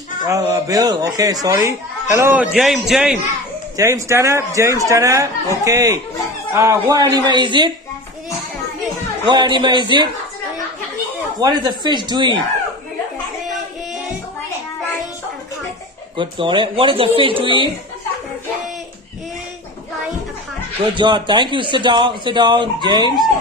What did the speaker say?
Bill. Okay, sorry. Hello, James. James. James, stand up. James, stand up. Okay. What animal is it? It is a fish. What animal is it? What is the fish doing? The fish is flying a kite. Good, got it. What is the fish doing? The fish is flying a kite. Good job. Thank you. Sit down. Sit down, James.